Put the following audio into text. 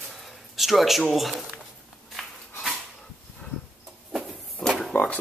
Structural electric box.